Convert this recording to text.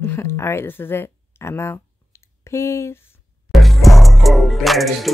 All right, this is it. I'm out. Peace.